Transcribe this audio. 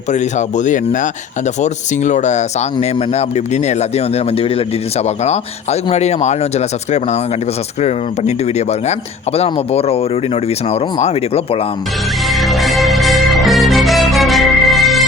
எப்போ ரிலீஸ் ஆக போகுது, என்ன அந்த ஃபோர்த் சிங்கிளோட சாங் நேம் என்ன, அப்படி இப்படின்னு எல்லாத்தையும் வந்து நம்ம இந்த வீடியோவில் டீட்டெயில்ஸாக பார்க்கலாம். அதுக்கு முன்னாடி நம்ம all channel subscribe பண்ணாதவங்க கண்டிப்பாக சப்ஸ்கிரைப் பண்ணிட்டு வீடியோ பாருங்கள். அப்போ தான் நம்ம போடுற ஒரு வீடியோ நோட்டிஃபிகேஷன் வரும். வா வீடியோக்குள்ளே போகலாம்.